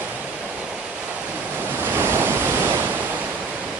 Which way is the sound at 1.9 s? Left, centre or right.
Right.